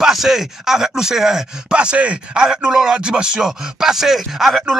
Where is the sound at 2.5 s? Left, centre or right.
Centre.